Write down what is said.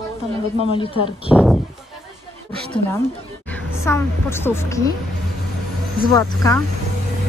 Tam nawet mamy literki. Bursztynem. Są pocztówki. Złotka.